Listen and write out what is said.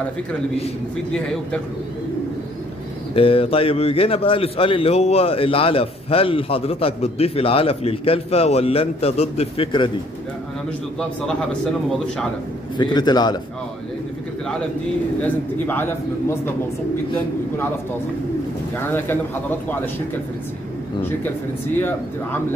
على فكرة اللي المفيد ليها إيه وبتاكله. طيب جينا بقى لسؤال اللي هو العلف، هل حضرتك بتضيف العلف للكلفة ولا انت ضد الفكرة دي؟ لا أنا مش ضدها بصراحة، بس أنا ما بضيفش علف. فكرة العلف. لأن فكرة العلف دي لازم تجيب علف من مصدر موثوق جدا ويكون علف طازة. يعني أنا أكلم حضراتكم على الشركة الفرنسية. الشركة الفرنسية بتبقى عامله.